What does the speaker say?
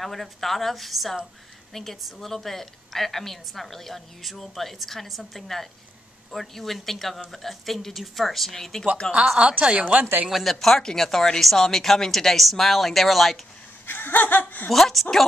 I would have thought of. So I think it's a little bit, I mean, it's not really unusual, but it's kind of something that or you wouldn't think of a thing to do first. You know, you think of going. I'll tell you one thing. When the parking authority saw me coming today smiling, they were like, what's going